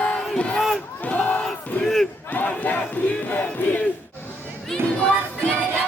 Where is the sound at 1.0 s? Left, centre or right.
Left.